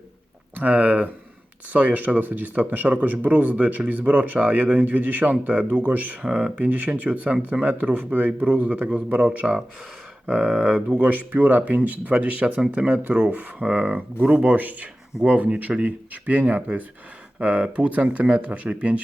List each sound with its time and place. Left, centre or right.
0.5 s speech: right
6.2 s speech: right
10.2 s a sound: centre
10.9 s speech: right